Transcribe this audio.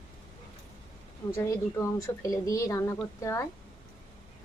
মোচার এই দুটো অংশ ফেলে দিয়েই রান্না করতে হয়।